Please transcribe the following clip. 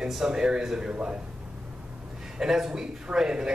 In some areas of your life. And as we pray in the next